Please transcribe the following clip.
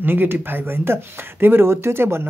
-5 होइन त। त्यही भएर हो त्यो चाहिँ भन्न।